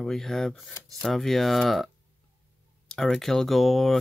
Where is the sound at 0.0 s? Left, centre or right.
Centre.